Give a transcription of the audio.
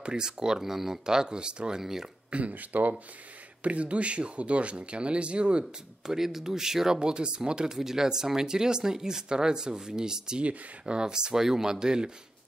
Прискорбно, но так устроен мир, что предыдущие художники анализируют предыдущие работы, смотрят, выделяют самое интересное и стараются внести в свою модель.